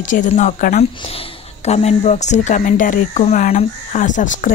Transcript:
ചെയ്ത് നോക്കണം. കമൻറ്റ് ബോക്സിൽ കമൻറ്റ് അറിയിക്കും വേണം. ആ സബ്സ്ക്രൈബ്.